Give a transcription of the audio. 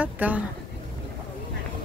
Да.